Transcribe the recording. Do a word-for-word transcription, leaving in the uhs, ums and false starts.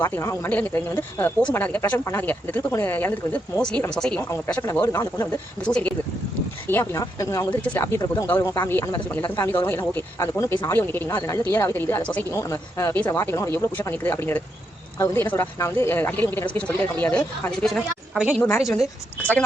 வார்த்தைகள் அவங்க மண்டையில நீங்க வந்து போஸ்ட் பண்ணாதீங்க, ப்ரெஷர் பண்ணாதீங்க. இந்த திருப்பூர் பொண்ணு இறந்ததுக்கு வந்து மோஸ்ட்லி நம்ம சொசைட்டியும் அவங்க ப்ரெஷர் பண்ண வேர்டு தான் அந்த பொண்ணு வந்து இந்த சூசைட் கேக்குது. ஏன் அப்படின்னா அவங்க வந்து ரிச்சஸ்ட் அப்படி இருக்கிற போது அவங்க கௌரவம், ஃபேமிலி அந்த மாதிரி சொல்லுவாங்க. எல்லாருக்கும் ஃபேமிலி கௌரவம் எல்லாம் ஓகே. அந்த பொண்ணு பேசின ஆடியோ நீங்க கேட்டீங்கன்னா அது நல்ல கிளியராகவே தெரியுது. அந்த சொசைட்டியும் நம்ம அஹ், பேசுற வார்த்தைகளும் அதை எவ்வளவு புஷ் பண்ணிருக்குது அப்படிங்கிறது. அது வந்து என்ன சொல்றா, நான் வந்து அஹ், அடிக்கடி உங்ககிட்ட சுச்சுவேஷன் சொல்லிட்டே இருக்க முடியாது. அந்த சுச்சுவேஷன் அவ ஏன் இன்னொரு மேரேஜ் வந்து செகண்ட்.